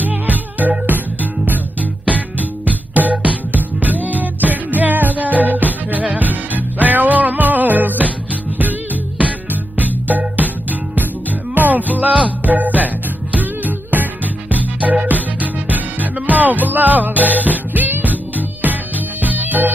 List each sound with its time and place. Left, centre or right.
0.0 s music: right
9.2 s music: right